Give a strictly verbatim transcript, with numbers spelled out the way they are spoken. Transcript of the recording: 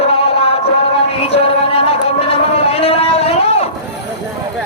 ఆ చివర కానీ ఈ చివర కానీ అన్న తొమ్మిది నెంబర్లు లైన్ లైన్.